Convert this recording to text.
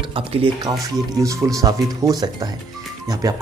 आपके लिए काफ़ी एक यूजफुल साबित हो सकता है। यहाँ पे आपको।